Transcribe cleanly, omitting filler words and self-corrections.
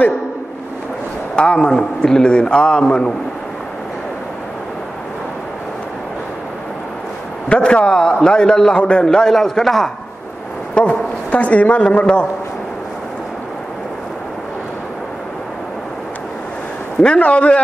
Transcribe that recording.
Aamanuu ila aladiina aamanuu. Dadka laa ilaha illahu dheheen, laa ilaha iska dhaha qof, taas iimaan lama dhaho. Nin oday.